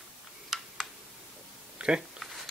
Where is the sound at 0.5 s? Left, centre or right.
Centre.